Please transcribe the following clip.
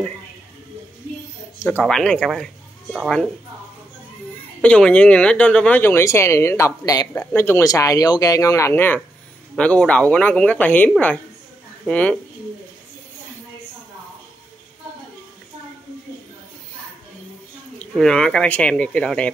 Nó cọ bánh này các bạn, cọ bánh. Nói chung là như nói chung là cái xe này nó độc đẹp đó. Nói chung là xài thì ok, ngon lành ha. Mà cái bộ đầu của nó cũng rất là hiếm rồi. Ừ. Đó, các bác xem thì cái độ đẹp.